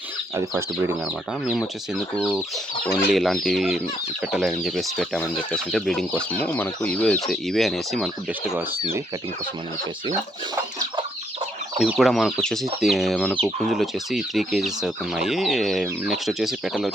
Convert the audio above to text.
అది first breeding అనమాట. మేము వచ్చేసి ఎందుకు ఓన్లీ ఇలాంటివి పెట్టాలని చెప్పేసి పెట్టామని చెప్పేసి అంటే బ్రీడింగ్ కోసము మనకు ఇవే అనేసి మనకు బెస్ట్గా వస్తుంది కటింగ్ కోసం అని చెప్పేసి. ఇవి కూడా మనకు వచ్చేసి మనకు పుంజులు వచ్చేసి 3 kgs అవుతున్నాయి. నెక్స్ట్ వచ్చేసి పెట్టలు.